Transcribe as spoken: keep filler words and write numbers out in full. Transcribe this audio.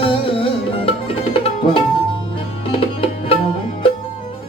वा. नाव काय?